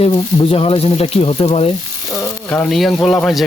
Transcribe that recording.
বুঝে ফেলেছেন এটা কি হতে পারে, কারণ ইয়াং পোলা পাই।